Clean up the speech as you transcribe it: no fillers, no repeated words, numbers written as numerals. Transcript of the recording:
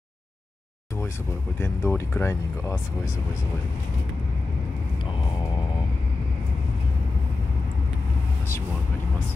すごいすごい。これ電動リクライニング。あー、すごいすごいすごい。あー、足も上がります。